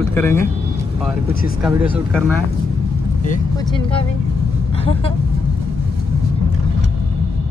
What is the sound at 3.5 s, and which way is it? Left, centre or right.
Speech, centre.